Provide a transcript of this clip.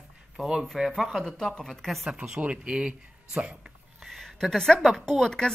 فهو فقد الطاقة فتكثف في صورة إيه؟ سحب. تتسبب قوة كسب.